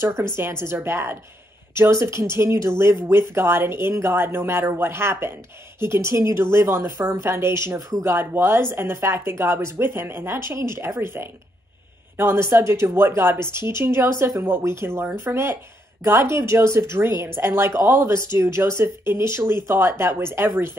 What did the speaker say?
Circumstances are bad. Joseph continued to live with God and in God no matter what happened. He continued to live on the firm foundation of who God was and the fact that God was with him, and that changed everything. Now, on the subject of what God was teaching Joseph and what we can learn from it, God gave Joseph dreams, and like all of us do, Joseph initially thought that was everything.